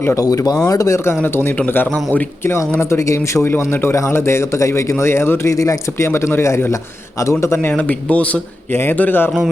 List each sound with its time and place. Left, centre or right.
0.2 s speech: left
1.2 s a man's voice: left
3.5 s a man's voice: left
7.6 s speech: left
8.7 s a man's voice: left